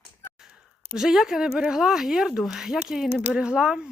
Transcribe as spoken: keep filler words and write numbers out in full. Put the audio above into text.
Вже як я не берегла Герду, як я її не берегла.